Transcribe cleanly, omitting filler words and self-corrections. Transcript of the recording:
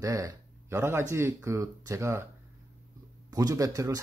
여러 가지 제가 보조 배터리를.